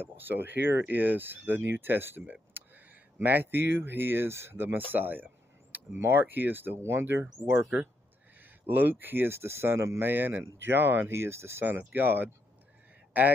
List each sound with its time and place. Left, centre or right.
0.0 s speech: right
8.4 s speech: right
10.0 s speech: right